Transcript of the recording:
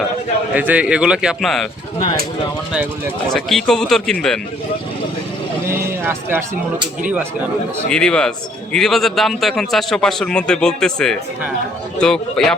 এই যে এগুলা কি আপনার? না, এগুলো আমার না, এগুলো। আচ্ছা, কি কবুতর কিনবেন? আমি আজকে আসছি মূলত গিরিবাজ কেনার উদ্দেশ্যে। গিরিবাজ। গিরিবাজের দাম তো এখন 400-500-র মধ্যে বলতেছে। হ্যাঁ। তো।